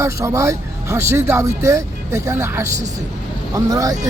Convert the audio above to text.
সবাই হাসির দাবিতে এখানে আসতেছি আমরা।